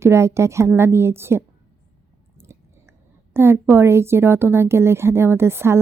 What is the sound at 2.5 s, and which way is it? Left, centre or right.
Chewing, right.